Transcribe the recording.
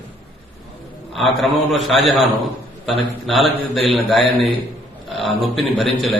ఆ క్రమంలో షాజహాను తన నాలుకకి తగిలిన గాయాన్ని, ఆ నొప్పిని భరించలేక.